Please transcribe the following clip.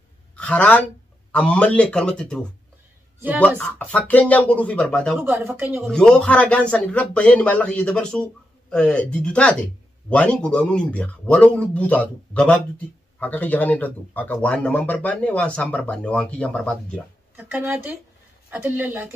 Karaan ammallee akkanumatti itti fufu. Yaalas. Fakkeenyaan godhuufi barbaadaa. Dhugaadha, fakkeenya godhuu. Yoo haragaan san irra bahee ni maallaqa kiyya dabarsuu didu taate, waan hin godhu anuun hin beeka. Walau lubbuu taatu gabaabdutti haqa kiyya kan irrattu akka waan namaan barbaanne, waan isaan barbaanne, waan kiyyaan barbaadu jira. Takkanaati atillee laakiin.